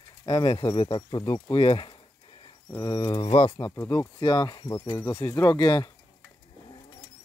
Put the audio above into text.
Emie sobie tak produkuje. Własna produkcja, bo to jest dosyć drogie.